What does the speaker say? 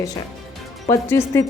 છે. 25થી